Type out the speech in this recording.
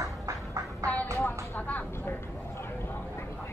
但係你話大家唔。